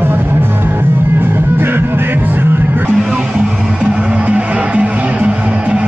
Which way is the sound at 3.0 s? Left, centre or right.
Centre.